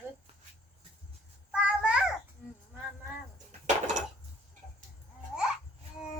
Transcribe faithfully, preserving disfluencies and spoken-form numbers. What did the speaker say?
ปลามา อืมมามา.